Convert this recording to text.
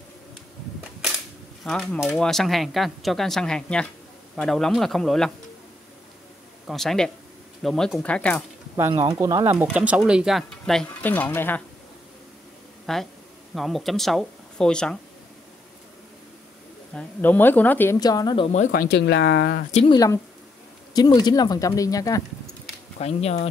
Đó, mẫu săn hàng các anh, cho các anh săn hàng nha. Và đầu lóng là không lỗi lầm. Còn sáng đẹp, độ mới cũng khá cao. Và ngọn của nó là 1.6 ly các anh. Đây, cái ngọn này ha. Đấy, ngọn 1.6, phôi xoắn. Đấy, độ mới của nó thì em cho nó độ mới khoảng chừng là 95, 90 95% đi nha các anh. Khoảng.